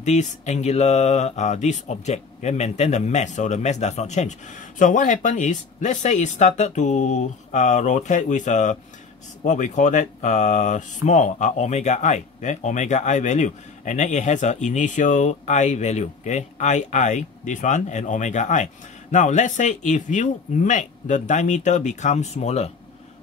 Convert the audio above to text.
This angular, this object, okay, maintain the mass, so the mass does not change. So what happened is, let's say it started to rotate with a what we call that small omega I, okay, omega I value, and then it has an initial I value, okay, I, this one, and omega I. Now let's say if you make the diameter become smaller,